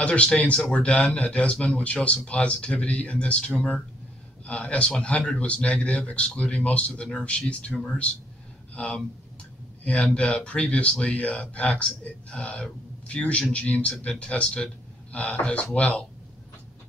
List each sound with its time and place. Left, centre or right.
0.0 s a man's voice: left